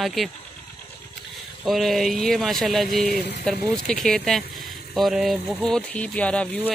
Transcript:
के। और ये माशाल्लाह जी तरबूज के खेत हैं और बहुत ही प्यारा व्यू है।